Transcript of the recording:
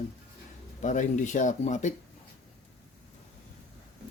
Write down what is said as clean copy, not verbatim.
Para hindi siya kumapit.